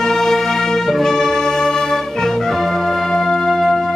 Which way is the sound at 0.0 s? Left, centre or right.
Centre.